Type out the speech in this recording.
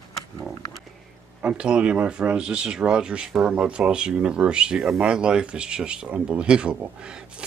Oh, I'm telling you, my friends, this is Roger Sperl, Mud Fossil University. My life is just unbelievable.